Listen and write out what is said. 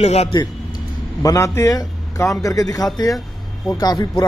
लगाते, बनाते हैं, काम करके दिखाते हैं और काफ़ी पुराना।